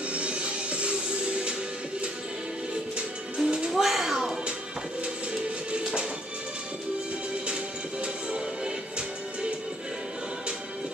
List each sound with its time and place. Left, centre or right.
0.1 s music: right
3.3 s music: centre
3.7 s a sound: centre
5.0 s music: right